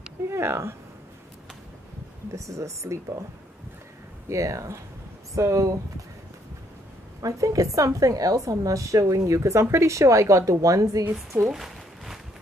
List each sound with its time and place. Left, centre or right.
0.3 s speech: right
2.3 s speech: right
4.3 s speech: right
7.3 s speech: right
11.5 s a sound: centre